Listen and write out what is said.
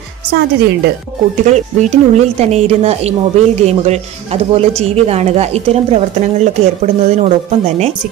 സാധ്യതയുണ്ട്. കുട്ടികൾ വീട്ടിനുള്ളിൽ തന്നെ ഇരുന്ന് ഈ മൊബൈൽ ഗെയിമുകൾ, അതുപോലെ TV കാണുക, ഇത്തരം പ്രവർത്തനങ്ങളിലൊക്കെ ഏർപ്പെടുന്നതിനോടൊപ്പം തന്നെ.